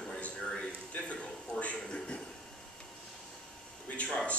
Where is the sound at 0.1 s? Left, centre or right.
Left.